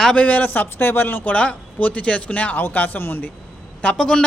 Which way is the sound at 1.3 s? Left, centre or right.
Left.